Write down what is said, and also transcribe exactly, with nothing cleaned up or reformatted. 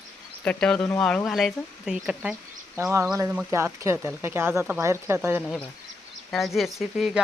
कट्ट्यावर दोन वाळू घालायचं, तर ही कट्टा आहे, त्या वाळू घालायचं, मग ते आत खेळताल, काय की आज आता बाहेर खेळता नाही बा. त्यांना जे सी पी.